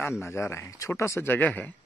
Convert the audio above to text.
क्या नज़ारा है, छोटा सा जगह है।